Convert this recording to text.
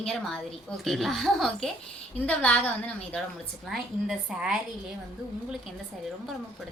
மாதிரி ஓகேங்களா? ஓகே, இந்த விளாகை வந்து நம்ம இதோட முடிச்சுக்கலாம். இந்த சாரீலே வந்து உங்களுக்கு எந்த saree ரொம்ப ரொம்ப பிடிச்சி.